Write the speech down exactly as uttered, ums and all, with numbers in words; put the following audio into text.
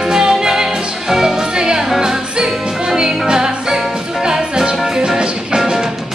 Spanish, ¿cómo se llama? Sí. Bonita. Sí. Tu casa, Shakira, Shakira.